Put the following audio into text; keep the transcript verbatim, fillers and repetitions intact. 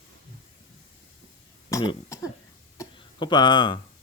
그거 봐.